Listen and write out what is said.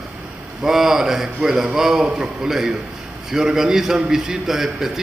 Va a las escuelas, va a otros colegios, se organizan visitas específicas.